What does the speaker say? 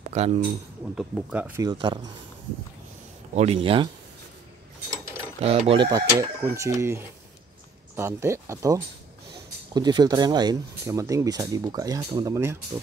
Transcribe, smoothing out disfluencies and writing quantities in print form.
Bukan untuk buka filter olinya. Kita boleh pakai kunci tante atau kunci filter yang lain, yang penting bisa dibuka ya teman-teman ya. Tuh.